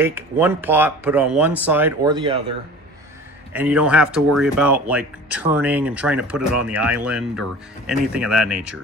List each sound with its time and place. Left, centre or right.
0.0 s speech: centre
3.5 s speech: centre